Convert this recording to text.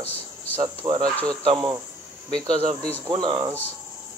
Sattva, Rajo, Tamo. Because of these gunas,